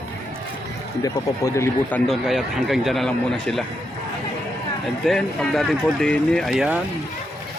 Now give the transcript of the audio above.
Hindi pa po pwede libutan doon, kaya hanggang dyan na lang muna sila. And then, pagdating po din, ayan.